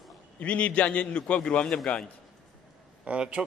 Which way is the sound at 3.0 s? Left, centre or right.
Centre.